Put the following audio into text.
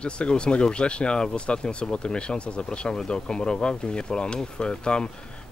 28 września, w ostatnią sobotę miesiąca, zapraszamy do Komorowa w gminie Polanów. Tam